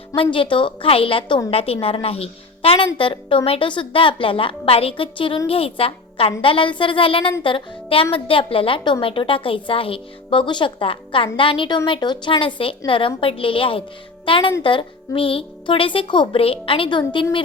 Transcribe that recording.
म्हणजे तो खायला तोंडात येणार नाही. त्यानंतर टोमॅटोसुद्धा आपल्याला बारीकच चिरून घ्यायचा. कांदा लालसर झाल्यानंतर त्यामध्ये आपल्याला टोमॅटो टाकायचा आहे. बघू शकता, कांदा आणि टोमॅटो छान असे नरम पडलेले आहेत. त्यानंतर मी थोडेसे खोबरे आणि 2-3 मिरची.